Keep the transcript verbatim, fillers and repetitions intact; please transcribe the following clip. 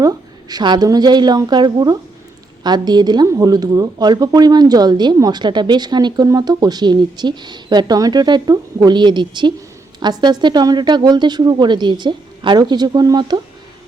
স্বাদ অনুযায়ী লঙ্কার গুঁড়ো আর দিয়ে দিলাম হলুদ গুঁড়ো। অল্প পরিমাণ জল দিয়ে মশলাটা বেশ খানিকক্ষণ মতো কষিয়ে নিচ্ছি। এবার টমেটোটা একটু গলিয়ে দিচ্ছি। আস্তে আস্তে টমেটোটা গলতে শুরু করে দিয়েছে। আরও কিছুক্ষণ মতো।